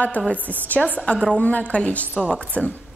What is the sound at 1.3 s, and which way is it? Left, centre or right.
A woman's voice, left.